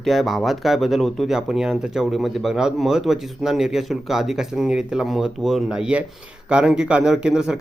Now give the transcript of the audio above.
आहे, भावात काय बदल होतो ते आपण यानंतरच्या व्हिडिओमध्ये बघणार आहोत. महत्त्वाची सूचना, निर्यात शुल्क अधिक असल्याने निर्यातीला महत्त्व नाही आहे, कारण की कांद्यावर केंद्र सरकार.